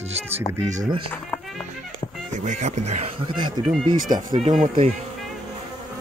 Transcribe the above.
Just see the bees in it. They wake up and they're, look at that, they're doing bee stuff. They're doing what they